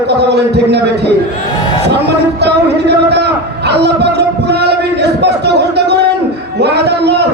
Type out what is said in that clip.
কথা বলেন ঠিক না বেঠিক? সম্মানিত তাওহীদি জনতা, আল্লাহ পাক রব্বুল আলামিন স্পষ্ট ঘোষণা করেন, ওয়াদাল্লাহু।